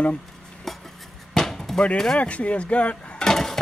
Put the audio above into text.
But it actually has got